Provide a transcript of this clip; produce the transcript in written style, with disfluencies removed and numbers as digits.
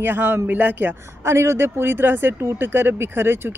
यहाँ मिला क्या? अनिरुद्ध पूरी तरह से टूट कर बिखर चुके।